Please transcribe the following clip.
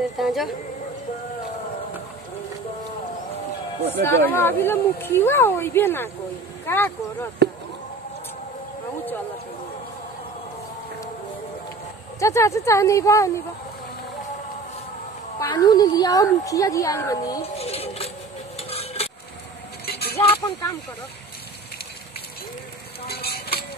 जा। साला अभी ले मुखिया होइबे ना कोई का करत। हम चलत। चाचा चाचा नहीं बा नहीं बा, पानी उनी लियाओ, मुखिया जी आइल बनी। जा अपन काम करो।